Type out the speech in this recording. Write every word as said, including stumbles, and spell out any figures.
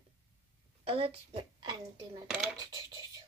Let's undo my bed.